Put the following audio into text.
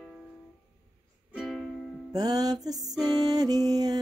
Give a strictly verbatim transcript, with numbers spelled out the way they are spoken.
Above the city.